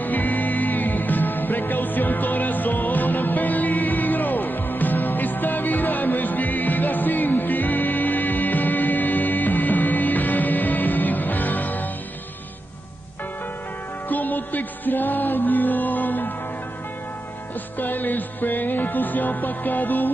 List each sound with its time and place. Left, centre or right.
0.0 s music: left
14.0 s music: left
17.7 s music: left